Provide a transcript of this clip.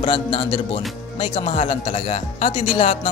Brand na underbone may kamahalan talaga. At hindi lahat ng